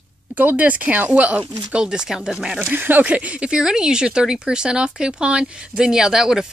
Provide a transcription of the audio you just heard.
Gold discount, well, gold discount doesn't matter. Okay, if you're going to use your 30% off coupon, then yeah, that would